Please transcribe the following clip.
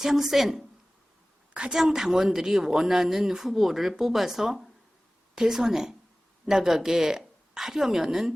센, 가장 당원들이 원하는 후보를 뽑아서 대선에 나가게 하려면은.